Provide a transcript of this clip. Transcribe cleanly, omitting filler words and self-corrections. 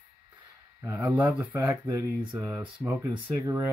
I love the fact that he's smoking a cigarette.